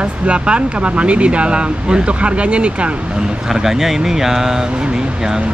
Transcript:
8 kamar mandi di dalam. Ya. Untuk harganya nih Kang. Untuk harganya ini yang